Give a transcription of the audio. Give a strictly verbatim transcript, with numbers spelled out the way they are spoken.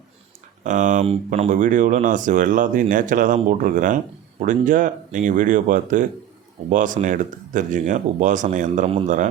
இப்போ நம்ம வீடியோவில் நான் எல்லாத்தையும் நேச்சராக தான் போட்டிருக்கிறேன். முடிஞ்சால் நீங்கள் வீடியோ பார்த்து உபாசனை எடுத்து தெரிஞ்சுங்க. உபாசனை யந்திரமும் தரேன்.